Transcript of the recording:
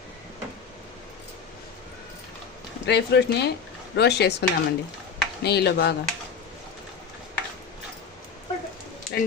Dry ఫ్రూట్స్ని roast చేసుకుందామండి నెయ్యిలో బాగా. 2.